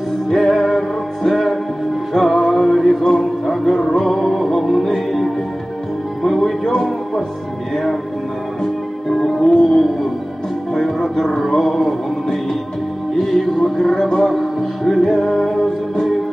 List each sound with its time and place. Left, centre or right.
0.3 s music: centre
9.1 s music: centre